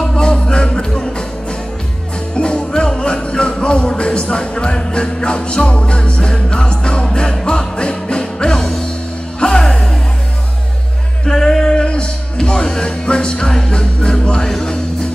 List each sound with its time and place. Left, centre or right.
0.1 s music: left
2.3 s music: left
11.2 s music: centre